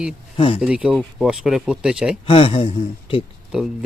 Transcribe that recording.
হ্যাঁ। যদি কেউ পস করে পড়তে চায়। হ্যাঁ হ্যাঁ হ্যাঁ, ঠিক। তো।